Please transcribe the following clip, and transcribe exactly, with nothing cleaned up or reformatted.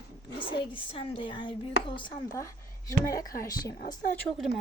Liseye gitsem de, yani büyük olsam da rimele karşıyım. Aslında çok rimel.